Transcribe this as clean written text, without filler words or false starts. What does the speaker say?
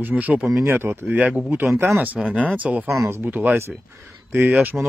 Užmiršau paminėt, vat, jeigu būtų Antanas, ne, celofanas būtų laisvėj, tai aš manau,